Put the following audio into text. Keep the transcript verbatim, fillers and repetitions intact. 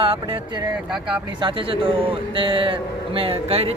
આપણે અત્યારે કાકા આપણી સાથે છે, તો તે અમે કઈ રીતે.